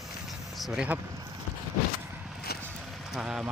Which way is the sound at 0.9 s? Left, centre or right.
Centre.